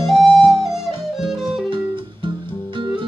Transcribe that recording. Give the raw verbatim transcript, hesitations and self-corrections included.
(no speech)